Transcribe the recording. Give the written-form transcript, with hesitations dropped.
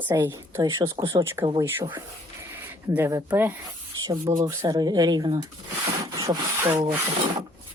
Цей той, що з кусочка вийшов. ДВП, щоб було все рівно, щоб всовувати.